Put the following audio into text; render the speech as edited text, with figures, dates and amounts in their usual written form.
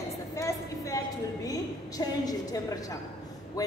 The first effect will be change in temperature. When